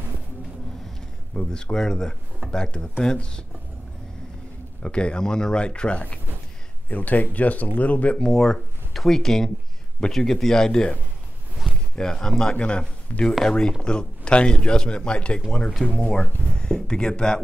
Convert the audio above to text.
Move the square to the back to the fence. Okay, I'm on the right track. It'll take just a little bit more tweaking, but you get the idea. Yeah, I'm not going to do every little tiny adjustment. It might take one or two more to get that.